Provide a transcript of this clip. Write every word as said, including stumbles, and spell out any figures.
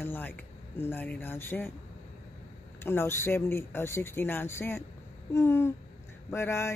Like ninety-nine cent. No, seventy, uh, sixty-nine cent. Mm, but I.